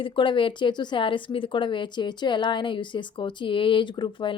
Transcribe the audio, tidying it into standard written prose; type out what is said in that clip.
ఇది కూడా వేర్ చేయొచ్చు, శారీస్ మీద కూడా వేర్ చేయొచ్చు, ఎలా అయినా యూస్ చేసుకోవచ్చు, ఏ ఏజ్ గ్రూప్.